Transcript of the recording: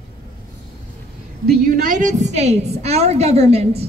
The United States, our government,